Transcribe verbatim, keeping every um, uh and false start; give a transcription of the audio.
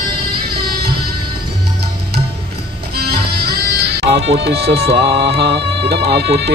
आकोटिस्य स्वाहा। इदम आकोटि।